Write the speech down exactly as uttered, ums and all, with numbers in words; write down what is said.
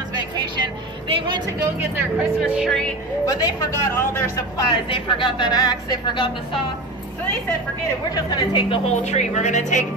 Vacation. They went to go get their Christmas tree, but they forgot all their supplies. They forgot that axe, they forgot the saw. So they said, forget it, we're just gonna take the whole tree. We're gonna take